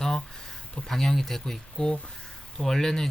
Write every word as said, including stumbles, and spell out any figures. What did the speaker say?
또 방영이 되고 있고, 또 원래는.